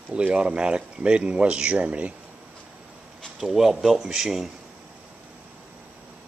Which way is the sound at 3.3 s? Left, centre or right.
Centre.